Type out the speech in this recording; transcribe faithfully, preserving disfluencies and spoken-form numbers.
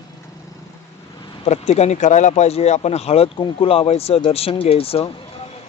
प्रत्येकाने करायला पाहिजे. आपण हळद कुंकू लावायचं, दर्शन घ्यायचं.